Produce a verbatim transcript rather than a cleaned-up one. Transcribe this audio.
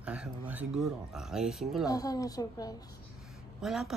Ay, mama siguro. Kakagising ko lang. Nasaan yung surprise? Wala pa.